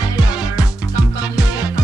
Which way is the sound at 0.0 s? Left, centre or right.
Left.